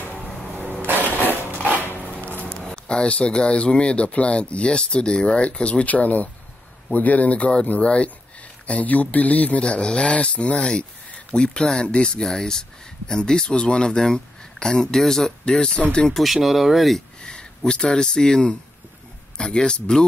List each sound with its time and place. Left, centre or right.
0.8 s mechanisms: right
2.0 s a sound: left
2.7 s speech: centre
16.4 s speech: centre
17.2 s speech: centre